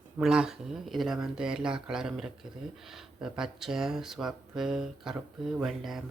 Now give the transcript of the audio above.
மிளகு இதில் வந்து எல்லா கலரும் இருக்குது. பச்சை, சிவப்பு, கருப்பு, வெள்ளை.